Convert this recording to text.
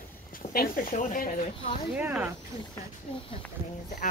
Thanks for showing us, by the way. Hard to get construction companies.